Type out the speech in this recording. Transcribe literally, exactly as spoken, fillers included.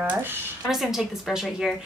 Brush. I'm just gonna take this brush right here.